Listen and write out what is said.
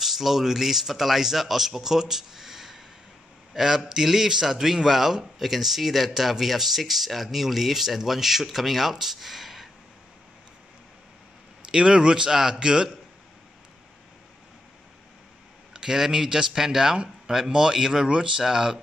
Slow release fertilizer, Osmocote. The leaves are doing well. You can see that we have 6 new leaves and 1 shoot coming out. Aerial roots are good. Okay, let me just pan down. Right, more aerial roots.